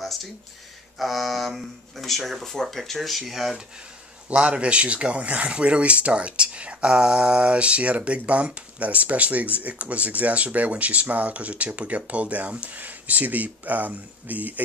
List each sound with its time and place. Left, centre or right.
0.9 s speech: centre
4.3 s speech: right